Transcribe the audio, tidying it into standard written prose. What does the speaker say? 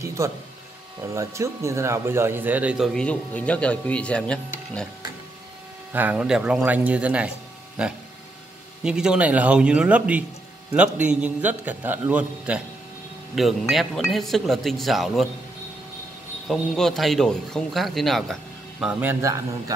Kỹ thuật là trước như thế nào, bây giờ như thế. Đây tôi ví dụ tôi nhắc cho quý vị xem nhé. Này, hàng nó đẹp long lanh như thế này này, nhưng cái chỗ này là hầu như nó lấp đi nhưng rất cẩn thận luôn. Này, đường nét vẫn hết sức là tinh xảo luôn, không có thay đổi, không khác thế nào cả, mà men dạ luôn cả.